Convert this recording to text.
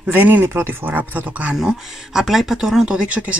Δεν είναι η πρώτη φορά που θα το κάνω. Απλά είπα τώρα να το δείξω και σε